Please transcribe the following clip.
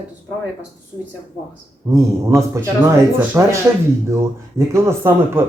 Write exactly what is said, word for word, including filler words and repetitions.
Справи, яка стосується вас. Ні, у нас починається розголошення. перше відео, яке у нас саме пе-